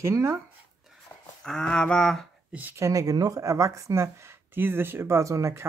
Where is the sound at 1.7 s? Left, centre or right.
Centre.